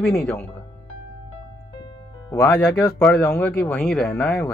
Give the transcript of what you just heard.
भी नहीं जाऊंगा, वहां जाके बस पड़ जाऊंगा कि वहीं रहना है।